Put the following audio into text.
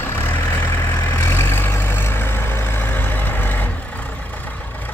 (no speech)